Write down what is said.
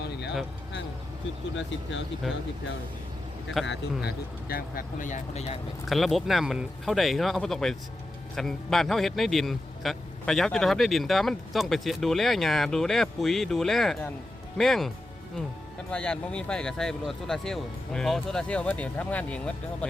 นี่แล้ว ครับ ข้างชุดละ10แถว10แถว10แถวจะหาชุดหาชุดจ้างพักคนละอย่างคนละอย่างไป คันระบบน้ำมันเฮาได้เนาะเฮาบ่ต้องไปคันบ้านเฮาเฮ็ดในดินก็ประหยัดอยู่นะครับในดิน แต่ว่ามันต้องไปเสียดูแลหญ้าดูแลปุ๋ยดูแล ย่าน แมง กันว่าย่านบ่มีไฟก็ใช้รถโซลาร์เซลล์ของเขาโซลาร์เซลล์หมดนี่ทำงานเองหมดเขาบ่